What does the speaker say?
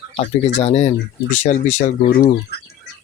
আপনি কি জানেন বিশাল বিশাল গরু।